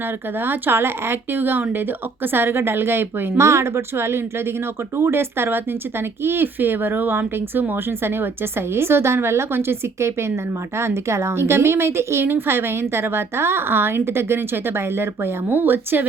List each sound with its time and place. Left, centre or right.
0.3 s speech: right